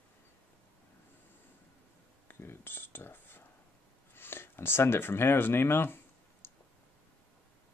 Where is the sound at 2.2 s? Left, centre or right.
Left.